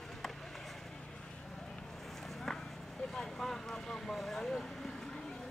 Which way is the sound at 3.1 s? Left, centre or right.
Centre.